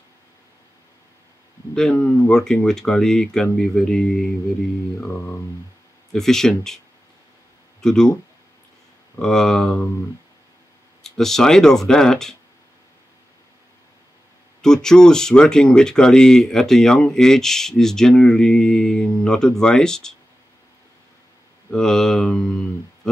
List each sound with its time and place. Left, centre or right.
1.8 s speech: centre
5.1 s speech: left
6.1 s speech: centre
7.8 s speech: centre
9.2 s speech: centre
11.0 s speech: centre
14.6 s speech: centre
21.6 s speech: centre